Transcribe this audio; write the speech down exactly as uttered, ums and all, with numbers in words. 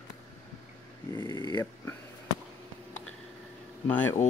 Yep. My old.